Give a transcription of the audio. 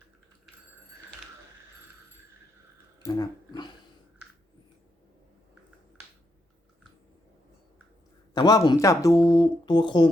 นะครับ แต่ว่าผมจับดูตัวโครง